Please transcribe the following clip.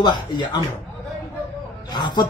Ubax iyo Amran xaafad.